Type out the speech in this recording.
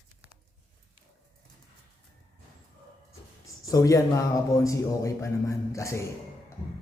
So yan mga kaponsi, okay pa naman kasi.